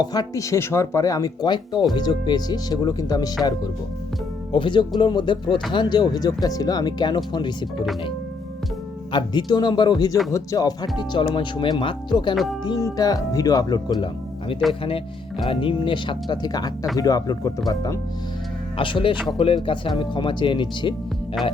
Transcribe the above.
অফারটি শেষ হওয়ার পরে আমি কয়েকটা অভিযোগ পেয়েছি, সেগুলো কিন্তু আমি শেয়ার করব। অভিযোগগুলোর মধ্যে প্রধান যে অভিযোগটা ছিল, আমি কেন ফোন রিসিভ করি নাই। আর দ্বিতীয় নম্বর অভিযোগ হচ্ছে, অফারটি চলমান সময়ে মাত্র কেন 3টা ভিডিও আপলোড করলাম। আমি তো এখানে নিম্নে 7টা থেকে 8টা ভিডিও আপলোড করতে পারতাম। আসলে সকলের কাছে আমি ক্ষমা চেয়ে নিচ্ছি।